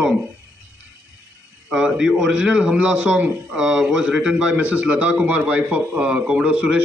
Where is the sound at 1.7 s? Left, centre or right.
Centre.